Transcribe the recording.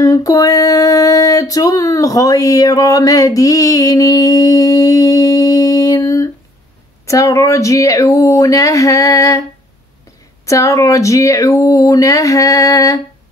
كنتم غير مدينين. ترجعونها ترجعونها.